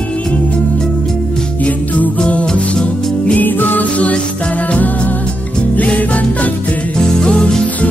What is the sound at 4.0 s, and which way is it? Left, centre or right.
Music, left.